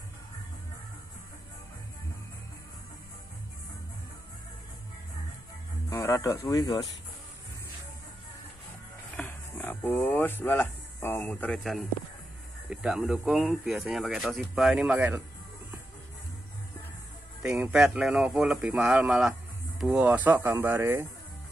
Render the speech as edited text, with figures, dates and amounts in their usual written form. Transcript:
Rada suwi, guys. Ngapus, walah, komputer jan tidak mendukung. Biasanya pakai Toshiba, ini pakai ThinkPad Lenovo lebih mahal malah bosok gambare.